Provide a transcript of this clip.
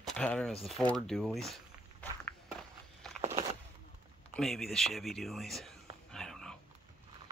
Pattern as the Ford dualies. Maybe the Chevy dualies. I don't know.